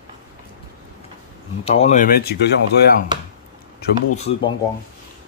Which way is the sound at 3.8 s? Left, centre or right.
Left.